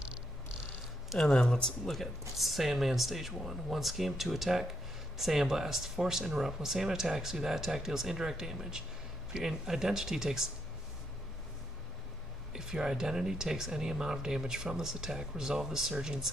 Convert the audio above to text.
And then let's look at Sandman Stage 1. 1 scheme, 2 attack, Sandblast, Force Interrupt. When Sandman attacks you, that attack deals indirect damage. If your identity takes any amount of damage from this attack, resolve the Surging